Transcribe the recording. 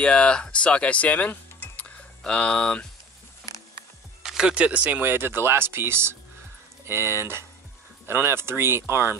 Sockeye salmon. Cooked it the same way I did the last piece, and I don't have three arms.